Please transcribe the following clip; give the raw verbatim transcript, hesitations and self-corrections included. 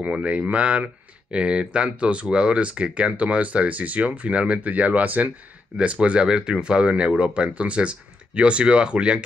Como Neymar, eh, tantos jugadores que, que han tomado esta decisión, finalmente ya lo hacen después de haber triunfado en Europa. Entonces, yo sí veo a Julián.